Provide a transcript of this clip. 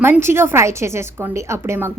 మంచిగా ఫ్రై చేసేసుకోండి. అప్పుడే మాకు.